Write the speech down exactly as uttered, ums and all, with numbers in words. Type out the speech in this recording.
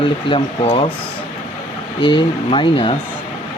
লিখলাম কস এ মাইনাস।